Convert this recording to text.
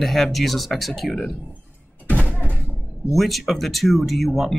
To have Jesus executed. Which of the two do you want